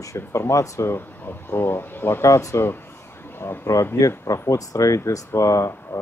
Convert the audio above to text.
Информацию про локацию, про объект, про ход строительства.